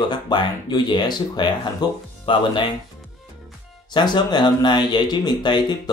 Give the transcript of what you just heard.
Và các bạn vui vẻ, sức khỏe, hạnh phúc và bình an. Sáng sớm ngày hôm nay, Giải trí miền Tây tiếp tục.